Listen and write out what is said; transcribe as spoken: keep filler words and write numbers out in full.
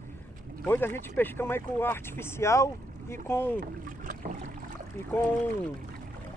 Hoje a gente pescamos aí com artificial e com e com.